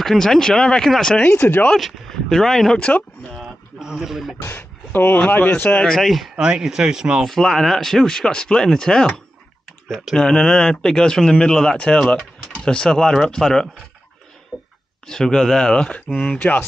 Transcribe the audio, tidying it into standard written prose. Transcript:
Contention, I reckon that's an eater, George. Is Ryan hooked up? Nah, nibbling me. Oh, it might be a 30. I think you're too small. Flatten out. She's got a split in the tail. Yeah, no. It goes from the middle of that tail, look. So slide her up, slide her up. So we'll go there, look. Just.